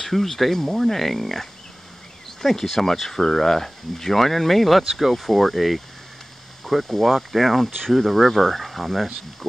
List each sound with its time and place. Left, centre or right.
0.0 s speech: centre